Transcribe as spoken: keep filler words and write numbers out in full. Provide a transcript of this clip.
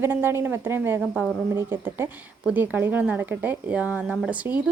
ഇവനെന്താണെങ്കിലും എത്രയും വേഗം പവർ റൂമിലേക്ക് എത്തട്ടെ, പുതിയ കളികൾ നടക്കട്ടെ. നമ്മുടെ ശ്രീതു.